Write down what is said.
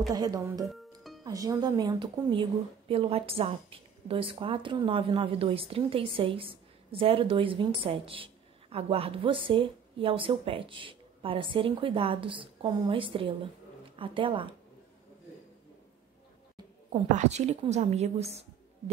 Redonda. Agendamento comigo pelo WhatsApp 24992360227. Aguardo você e ao seu pet para serem cuidados como uma estrela. Até lá! Compartilhe com os amigos.